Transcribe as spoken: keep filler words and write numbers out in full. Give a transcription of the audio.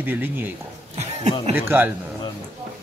Линейку. Ладно, лекальную. Ладно.